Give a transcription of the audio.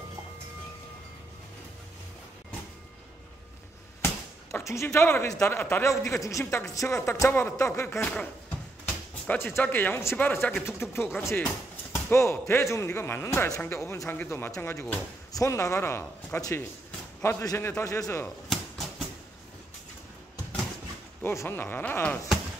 딱 중심 잡아라. 그래서 다리하고 네가 중심 딱 쳐가 딱 잡아라. 딱 같이 짧게 양옥 치봐라. 짧게 툭툭툭 같이. 또 대주면 네가 맞는다. 상대 5분 상대도 마찬가지고 손 나가라. 같이 하나 둘 셋 넷 다시 해서 또 손 나가라.